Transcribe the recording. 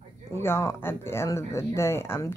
Y'all, at the end of the day, I'm